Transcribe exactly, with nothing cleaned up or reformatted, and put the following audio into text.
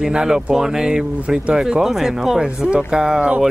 Lo pone y frito se come, ¿no? Pues eso toca.